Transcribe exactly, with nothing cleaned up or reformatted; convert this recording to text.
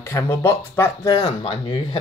Camera box back there and my new